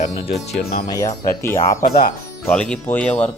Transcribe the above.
శరణుజొచ్చి ఉన్నామయ్యా. ప్రతి ఆపద తొలగిపోయే వరకు.